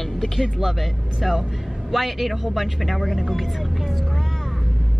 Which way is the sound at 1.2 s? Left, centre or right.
Centre.